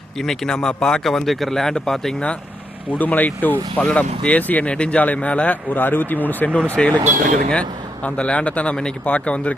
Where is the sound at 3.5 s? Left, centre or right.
Centre.